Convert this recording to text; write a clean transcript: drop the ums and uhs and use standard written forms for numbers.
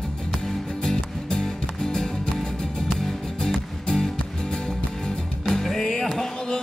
Jeg.